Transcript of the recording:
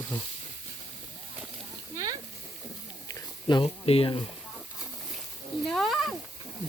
น้องเตี้ย พี่น้อง